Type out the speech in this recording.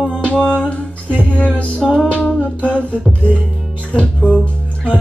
One wants to hear a song about the bitch that broke my.